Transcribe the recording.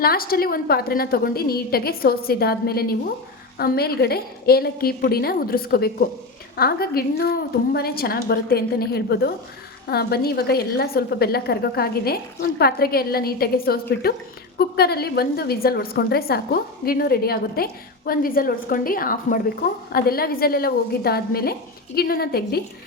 ಲಾಸ್ಟಲ್ಲಿ ಒಂದು ಪಾತ್ರೆನ ತೊಗೊಂಡು ನೀಟಾಗಿ ಸೋಸಿದಾದಮೇಲೆ ನೀವು ಮೇಲ್ಗಡೆ ಏಲಕ್ಕಿ ಪುಡಿನ ಉದುರಿಸ್ಕೋಬೇಕು. ಆಗ ಗಿಣ್ಣು ತುಂಬಾ ಚೆನ್ನಾಗಿ ಬರುತ್ತೆ ಅಂತಲೇ ಹೇಳ್ಬೋದು. ಬನ್ನಿ, ಇವಾಗ ಎಲ್ಲ ಸ್ವಲ್ಪ ಬೆಲ್ಲ ಕರ್ಗೋಕ್ಕಾಗಿದೆ. ಒಂದು ಪಾತ್ರೆಗೆ ಎಲ್ಲ ನೀಟಾಗಿ ಸೋಸ್ಬಿಟ್ಟು ಕುಕ್ಕರಲ್ಲಿ ಒಂದು ವಿಸಲ್ ಹೊಡ್ಸ್ಕೊಂಡ್ರೆ ಸಾಕು, ಗಿಣ್ಣು ರೆಡಿ ಆಗುತ್ತೆ. ಒಂದು ವಿಸಲ್ ಹೊಡ್ಸ್ಕೊಂಡು ಆಫ್ ಮಾಡಬೇಕು. ಅದೆಲ್ಲ ವಿಸಲೆಲ್ಲ ಹೋಗಿದ್ದಾದಮೇಲೆ ಗಿಣ್ಣನ್ನ ತೆಗ್ದು.